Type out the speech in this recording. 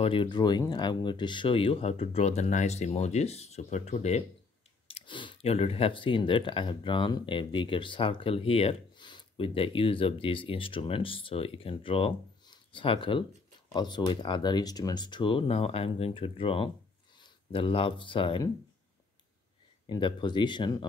Are you drawing? I'm going to show you how to draw the nice emojis. So for today, you already have seen that I have drawn a bigger circle here with the use of these instruments. So you can draw circle also with other instruments too. Now I'm going to draw the love sign in the position.